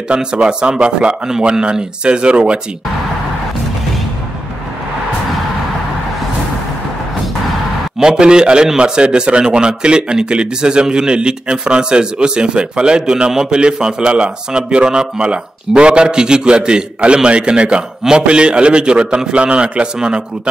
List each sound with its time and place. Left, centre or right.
0.1 s a man's voice: right
8.0 s a man's voice: centre